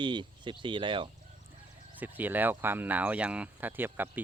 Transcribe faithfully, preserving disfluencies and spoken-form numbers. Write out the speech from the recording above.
สิบสี่ แล้ว สิบสี่ แล้วความหนาวยังถ้าเทียบกับปี